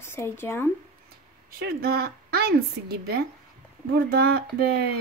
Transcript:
Göstereceğim. Şurada aynısı gibi. Burada böyle.